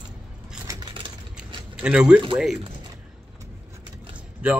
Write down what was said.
In a weird way, they're